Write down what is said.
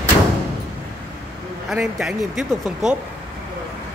Anh em trải nghiệm tiếp tục phần cốp.